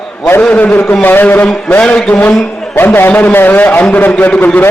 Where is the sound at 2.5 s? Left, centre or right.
Centre.